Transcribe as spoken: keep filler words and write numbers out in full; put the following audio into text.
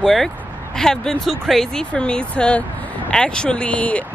Work have been too crazy for me to actually.